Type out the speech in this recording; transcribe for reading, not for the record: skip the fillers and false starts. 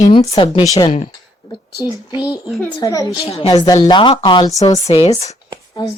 In submission. But should be in submission. As the law also says. As